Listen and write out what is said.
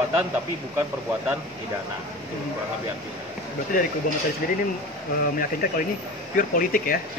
Tapi bukan perbuatan pidana, itu kurang lebih artinya. Berarti dari kubu Mas Adi sendiri ini meyakinkan kalau ini pure politik ya?